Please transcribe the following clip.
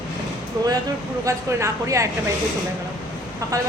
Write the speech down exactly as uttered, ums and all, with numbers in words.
মঙ্গলদাদুর পুরো কাজ করে না করি আর একটা বাড়িতে চলে গেলাম। সকালবেলা।